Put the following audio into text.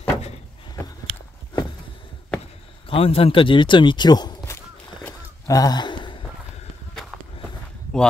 가은산까지 1.2km. 아, 와.